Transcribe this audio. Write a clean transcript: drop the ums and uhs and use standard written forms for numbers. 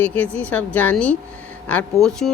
দেখেছি, সব জানি। আর প্রচুর।